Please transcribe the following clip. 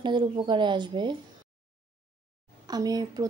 আপনাদের উপকারে আসবে। আমি।